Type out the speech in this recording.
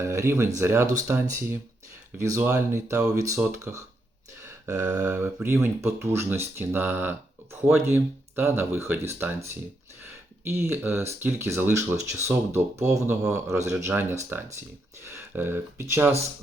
Рівень заряду станції, візуальний та у відсотках, рівень потужності на вході та на виході станції, і скільки залишилось часов до повного розряджання станції. Під час